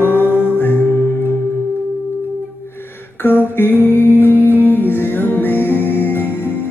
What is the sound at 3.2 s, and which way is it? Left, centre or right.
Mantra, left.